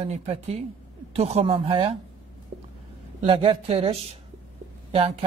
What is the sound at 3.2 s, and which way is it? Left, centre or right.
Speech, centre.